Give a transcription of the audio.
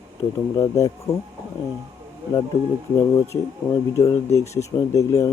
তো তোমরা দেখো লাড্ডুগুলো কীভাবে হচ্ছে। তোমরা ভিডিওটা শেষ পর্যন্ত দেখলে। আমি।